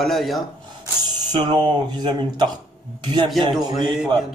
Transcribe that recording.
À l'œil, hein. Selon qu'ils aiment une tarte bien, bien dorée, cuite, voilà.